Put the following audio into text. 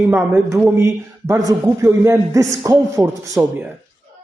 Mamy, było mi bardzo głupio i miałem dyskomfort w sobie.